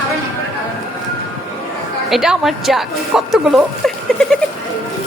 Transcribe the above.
এটা আমার চা, কতগুলো।